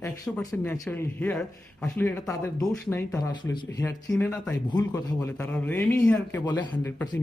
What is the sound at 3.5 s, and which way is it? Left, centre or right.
Speech, centre.